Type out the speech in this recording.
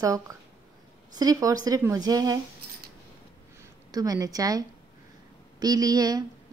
शौक़ सिर्फ़ और सिर्फ मुझे है। तो मैंने चाय पी ली है।